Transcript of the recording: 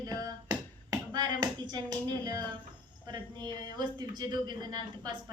नेलं, बारामतीच्यांनी नेलं, परत वस्तीचे दोघे जण आले पाच.